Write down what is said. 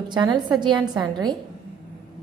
Channel Saji and Sandry.